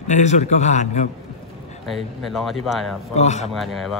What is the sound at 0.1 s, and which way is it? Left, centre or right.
Speech, left.